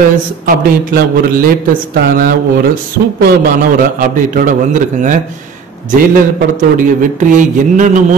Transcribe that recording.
அப்டேட்டில் ஒரு லேட்டஸ்டான ஒரு சூப்பர்பான ஒரு அப்டேட்டோட வந்திருக்குங்க. ஜெயிலர் படத்தோடைய வெற்றியை என்னென்னமோ.